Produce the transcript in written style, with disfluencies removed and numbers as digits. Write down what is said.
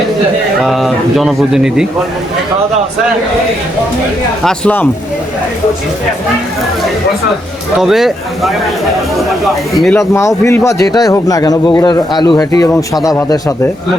জনপ্রতিনিধি। আসলাম, তবে মিলাদ মাহফিল বা যেটাই হোক না কেন, বগুড়ার আলু ঘাটি এবং সাদা ভাতের সাথে।